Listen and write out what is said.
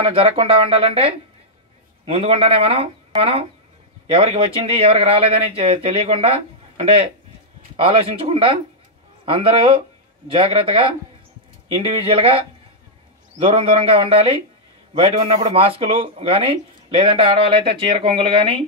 జరగకుండా ఉండాలంటే ముందుగుండానే మనం ఎవరికి వచ్చింది ఎవరికి రాలేదని తెలియకుండా, అంటే ఆలోచించకుండా అందరూ జాగ్రత్తగా ఇండివిజువల్గా దూరం దూరంగా ఉండాలి. బయట ఉన్నప్పుడు మాస్కులు కానీ, లేదంటే ఆడవాళ్ళైతే చీర కొంగులు కానీ.